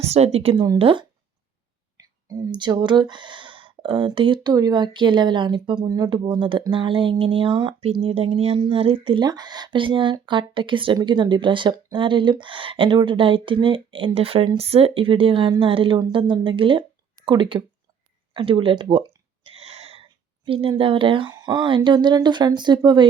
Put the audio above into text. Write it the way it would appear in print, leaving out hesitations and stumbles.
ശ്രദ്ധിക്കുന്നുണ്ട്. ചോറ് തീർത്തും ഒഴിവാക്കിയ ലെവലാണ് ഇപ്പോൾ മുന്നോട്ട് പോകുന്നത്. നാളെ എങ്ങനെയാണ് പിന്നീട് എങ്ങനെയാണെന്ന് അറിയത്തില്ല. പക്ഷെ ഞാൻ കട്ടയ്ക്ക് ശ്രമിക്കുന്നുണ്ട് ഈ പ്രാവശ്യം. ആരെങ്കിലും എന്റെ കൂടെ ഡയറ്റിന് എന്റെ ഫ്രണ്ട്സ് ഈ വീഡിയോ കാണുന്ന ആരെങ്കിലും ഉണ്ടെന്നുണ്ടെങ്കിൽ കുടിക്കും, അടിപൊളിയായിട്ട് പോവാം. പിന്നെന്താ പറയുക, എന്റെ ഒന്ന് രണ്ട് ഫ്രണ്ട്സ് ഇപ്പോൾ.